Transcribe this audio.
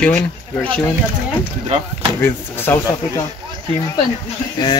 Chilling, we're chilling with South Africa team.